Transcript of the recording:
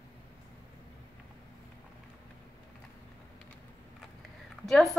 Yo